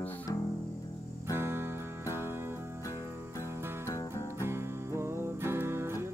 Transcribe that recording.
See? What will you